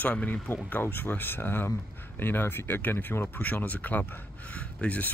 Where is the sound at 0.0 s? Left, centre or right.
Left.